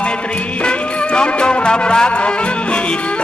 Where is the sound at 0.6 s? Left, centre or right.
Left.